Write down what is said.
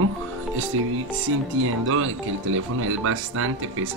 Estoy sintiendo que el teléfono es bastante pesado.